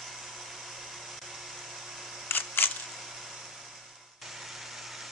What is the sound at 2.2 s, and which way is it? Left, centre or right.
Camera, left.